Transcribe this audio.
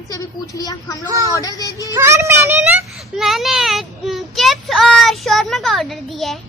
से भी पूछ लिया, हम लोगों ने ऑर्डर दे दिया। और मैंने चिप्स और शोरमा का ऑर्डर दिया है।